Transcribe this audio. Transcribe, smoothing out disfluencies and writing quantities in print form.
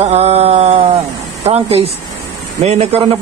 Crankcase, may nagkaroon na.